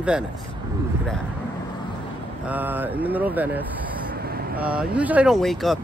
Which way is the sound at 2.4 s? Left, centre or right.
Centre.